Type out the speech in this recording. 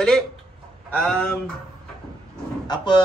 Balik. Apa?